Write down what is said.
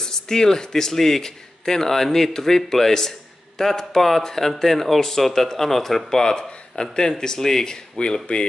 Still this leak, then I need to replace that part and then also that another part, and then this leak will be